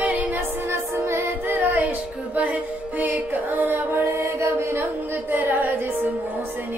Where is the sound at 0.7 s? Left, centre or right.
Right.